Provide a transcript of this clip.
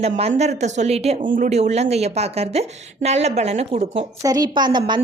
இந்த மந்திரத்தை சொல்லிட்டு உங்களுடைய உள்ளங்கையை பார்க்கறது நல்ல பலனை கொடுக்கும். சரி, இப்போ அந்த